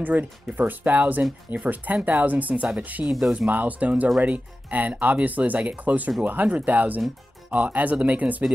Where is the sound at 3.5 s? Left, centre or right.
Right.